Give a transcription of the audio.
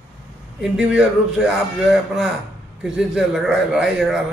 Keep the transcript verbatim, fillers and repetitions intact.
Individual रूप से आप जो है अपना किसी से लड़ाई लड़ाई झगड़ा।